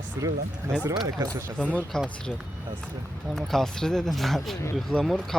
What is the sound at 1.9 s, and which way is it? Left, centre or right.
Speech, centre.